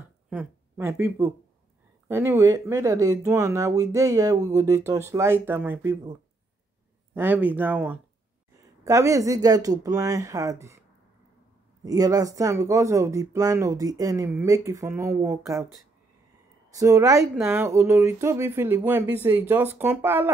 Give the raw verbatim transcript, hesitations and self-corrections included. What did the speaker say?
Hmm, my people. Anyway, make dem dey do am na we dey here, we go dey touch light am, my people. Na be that one. Kabiyesi get to plan hard. You understand? Because of the plan of the enemy, make e for no work out. So right now, Olori Tobi Phillips, when be say e just come palace.